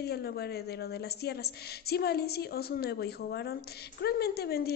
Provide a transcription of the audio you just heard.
El nuevo heredero de las tierras, si Malinche o su nuevo hijo varón. Cruelmente.